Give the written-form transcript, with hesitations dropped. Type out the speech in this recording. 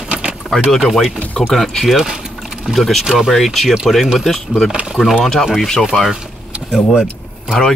I do like a white coconut chia. You do like a strawberry chia pudding with this, with a granola on top, would be so fire. It would. How do I